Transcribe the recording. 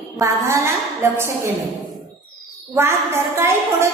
वाघाला लक्ष्य केलं. वाघ डरकाळी फोडत.